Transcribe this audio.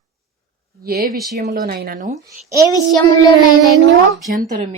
ఏ విషయములోనైనను ఏ విషయంలోనైనను అభ్యంతరమే.